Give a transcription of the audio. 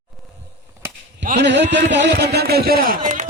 आणि हे चेंडू पाहूया पंचांचा इशारा.